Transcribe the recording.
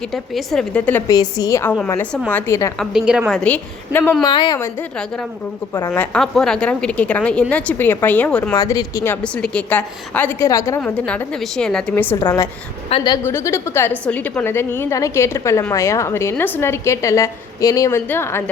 கிட்ட பேசுகிற விதத்தில் பேசி அவங்க மனசை மாற்றிடுறேன் அப்படிங்கிற மாதிரி நம்ம மாயா வந்து ரகுராம் ரூமுக்கு போகிறாங்க. அப்போது ரகுராம் கிட்ட கேட்குறாங்க, என்னாச்சு பெரிய பையன் ஒரு மாதிரி இருக்கீங்க அப்படின்னு சொல்லிட்டு கேட்க, அதுக்கு ரகுராம் வந்து நடந்த விஷயம் எல்லாத்தையுமே சொல்கிறாங்க. அந்த குடுகுடுப்புக்காரர் சொல்லிட்டு போனதை நீயும் தானே கேட்டிருப்பல்ல மாயா, அவர் என்ன சொன்னார் கேட்டல, என்னைய வந்து அந்த